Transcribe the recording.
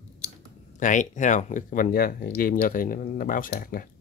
Đấy, thấy không? Cái bình ra ghim vô thì nó báo sạc nè.